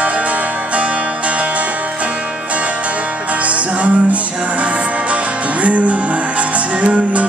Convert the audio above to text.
Sunshine, I really like to tell you.